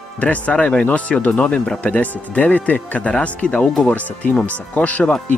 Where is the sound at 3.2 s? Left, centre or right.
Left.